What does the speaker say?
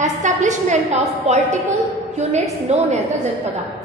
Establishment of political units known as the Janpada.